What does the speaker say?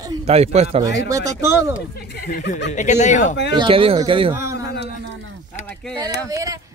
Está dispuesta, Está dispuesta a todo. ¿Y qué te dijo? ¿Y qué dijo? ¿Y qué dijo? No. Pero mira.